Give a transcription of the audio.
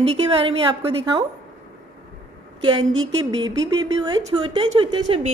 Candy के बारे में आपको दिखाऊं, कैंडी के बेबी बेबी हुआ है, छोटा छोटा सा।